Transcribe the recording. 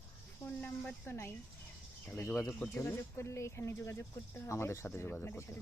Phone number তো নাই। তাহলে যোগাযোগ করতে হলে? যোগাযোগ করলে এখানে যোগাযোগ করতে হবে। আমাদের সাথে যোগাযোগ করতে আপনাদের সাথে।